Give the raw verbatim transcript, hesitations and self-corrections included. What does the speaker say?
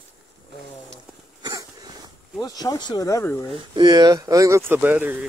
Uh, well, there's chunks of it everywhere. Yeah, I think that's the battery.